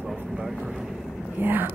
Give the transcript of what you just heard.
Off the background. Yeah.